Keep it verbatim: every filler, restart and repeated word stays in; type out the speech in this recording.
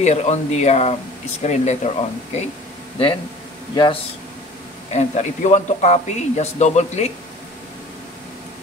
On the uh, screen later on. Okay, then just enter. If you want to copy, just double click.